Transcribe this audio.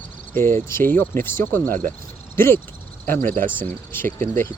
Şeyi yok, nefis yok onlarda. Direkt emredersin şeklinde.